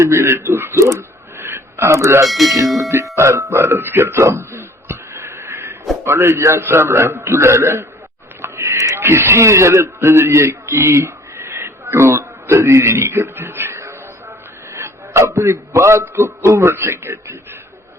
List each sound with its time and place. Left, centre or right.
0.0 s a man's voice: right
0.4 s speech: right
0.9 s a sound: right
2.3 s speech: centre
3.2 s a man's voice: right
3.5 s a sound: right
6.1 s a man's voice: right
6.6 s a man's voice: right
8.4 s a sound: right
9.0 s a man's voice: right